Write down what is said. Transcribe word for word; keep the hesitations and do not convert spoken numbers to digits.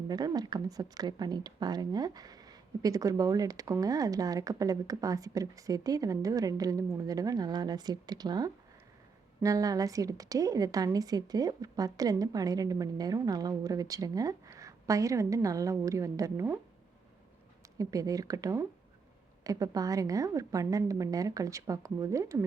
நண்பர்கள் மறக்காமல் சப்ஸ்கிரைப் பண்ணிட்டு பாருங்கள். இப்போ இதுக்கு ஒரு பவுல் எடுத்துக்கோங்க. அதில் அரைக்கப்பளவுக்கு பாசிப்பருப்பு சேர்த்து இதை வந்து ஒரு ரெண்டுலேருந்து மூணு தடவை நல்லா அலசி எடுத்துக்கலாம். நல்லா அலசி எடுத்துகிட்டு இதை தண்ணி சேர்த்து ஒரு பத்துலேருந்து பன்னிரெண்டு மணி நேரம் நல்லா ஊற வச்சுடுங்க. பயிரை வந்து நல்லா ஊறி வந்துடணும். இப்போ இது இருக்கட்டும். இப்போ பாருங்கள், ஒரு பன்னெண்டு மணி நேரம் கழித்து பார்க்கும்போது நம்ம